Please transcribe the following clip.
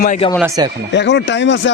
সময় কেমন আছে এখনো? এখনো টাইম আছে।